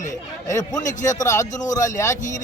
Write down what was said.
ಪುಣ್ಯಕ್ಷೇತ್ರ ಅಜ್ಜನೂರಲ್ಲಿ ಯಾಕೆ ಈ